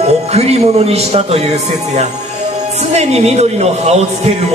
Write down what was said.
贈り物にしたという説や、常に緑の葉をつける。